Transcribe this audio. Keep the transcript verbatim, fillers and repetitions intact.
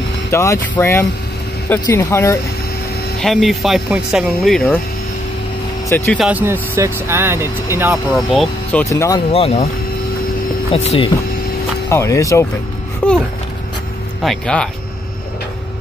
Dodge Ram fifteen hundred Hemi five point seven liter. It's a two thousand six and it's inoperable, so it's a non-runner. Let's see. Oh, it is open. Whew. My God.